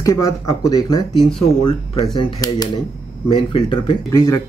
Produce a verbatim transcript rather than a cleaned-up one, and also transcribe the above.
इसके बाद आपको देखना है तीन सौ वोल्ट प्रेजेंट है या नहीं मेन फिल्टर पे। ब्रिज रख।